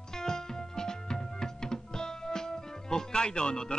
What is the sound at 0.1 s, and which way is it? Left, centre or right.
Music, centre.